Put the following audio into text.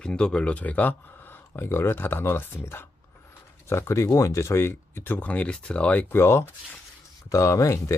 빈도별로 저희가 이거를 다 나눠놨습니다. 자, 그리고 이제 저희 유튜브 강의 리스트 나와 있고요. 그 다음에 이제